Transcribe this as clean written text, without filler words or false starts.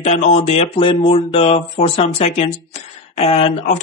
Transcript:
Turn on the airplane mode for some seconds, and after